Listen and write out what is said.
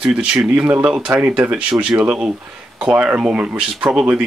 Through the tune. Even the little tiny divot shows you a little quieter moment, which is probably the